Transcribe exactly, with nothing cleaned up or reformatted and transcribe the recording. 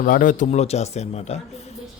రావడమే తుమ్ములు వచ్చేస్తాయి అనమాట.